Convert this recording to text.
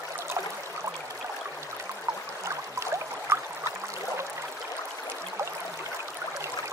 (no speech)